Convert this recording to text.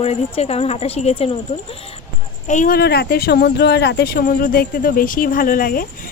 করে দিচ্ছে, কারণ হাঁটা শিখেছে নতুন। এই হলো রাতের সমুদ্র, আর রাতের সমুদ্র দেখতে তো বেশিই ভালো লাগে।